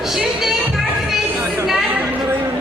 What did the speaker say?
Şimdi parti meclisinden.